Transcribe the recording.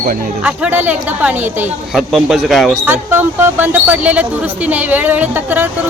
आठवड्याला एकदा पाणी येते. हातपंपाची काय अवस्था आहे? हातपंप बंद पडलेलं, दुरुस्ती नाही. वेळोवेळी तक्रार करून.